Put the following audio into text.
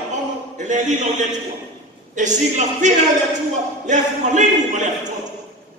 Ono e le lilo i le Atua. E silafia e le Atua le afu maligi ma le afu toto.